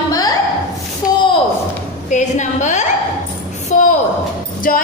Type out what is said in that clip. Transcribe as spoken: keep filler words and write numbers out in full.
Number four. Page number four. Joy.